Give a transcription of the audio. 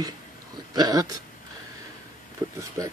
Like that. Put this back.